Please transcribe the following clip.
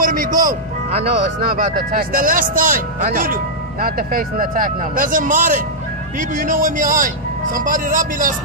Where me go? I know, it's not about the tag It's the last time. I know. Told you. Not the face and the tag number. Doesn't matter. People, you know where me I. Somebody robbed me last.